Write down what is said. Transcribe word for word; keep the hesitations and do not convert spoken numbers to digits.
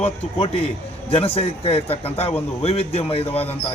ಕೋಟಿ ಜನಸಂಖ್ಯೆ ಇರ್ತಕ್ಕಂಥ ಒಂದು ವೈವಿಧ್ಯಮಯವಾದಂಥ.